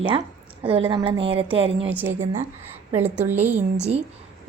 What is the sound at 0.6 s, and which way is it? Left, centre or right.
A woman's voice, right.